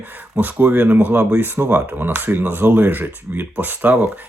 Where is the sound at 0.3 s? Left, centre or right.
Right.